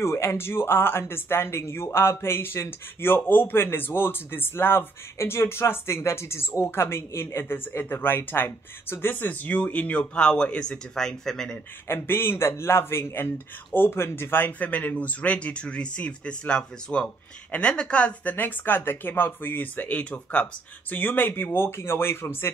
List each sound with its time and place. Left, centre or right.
0.0 s speech: left; by 11.6 s centre
11.9 s speech: left; by 18.3 s centre
18.3 s speech: left